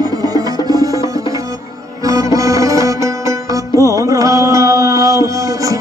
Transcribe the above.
Umr.